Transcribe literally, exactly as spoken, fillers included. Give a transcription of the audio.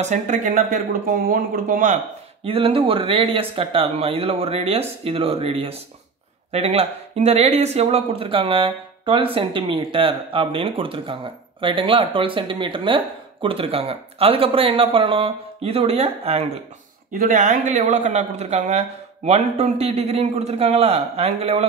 சென்டருக்கு என்ன பேர் கொடுப்போம்? ஓன்னு கொடுப்போமா? இதுலேருந்து ஒரு ரேடியஸ் கட் ஆகுமா? இதில் ஒரு ரேடியஸ், இதில் ஒரு ரேடியஸ், ரைட்டுங்களா? இந்த ரேடியஸ் எவ்வளோ கொடுத்துருக்காங்க? டுவெல் சென்டிமீட்டர் அப்படின்னு கொடுத்துருக்காங்க, ரைட்டுங்களா? டுவெல் சென்டிமீட்டர்னு கொடுத்துருக்காங்க. அதுக்கப்புறம் என்ன பண்ணணும்? இதோடைய ஆங்கிள், இதோடைய ஆங்கிள் எவ்வளோ கண்ணா கொடுத்துருக்காங்க? ஒன் டுவெண்ட்டி டிகிரின்னு கொடுத்துருக்காங்களா? ஆங்கிள் எவ்வளோ?